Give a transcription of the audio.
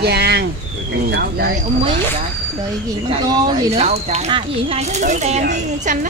Vàng, rồi ông mía, rồi gì măng cô gì nữa, gì hai thứ đen thứ xanh đó.